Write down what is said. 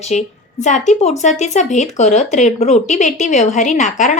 जाती पोटजातीचा भेद करत रोटी बेटी व्यवहारी नाकारणार.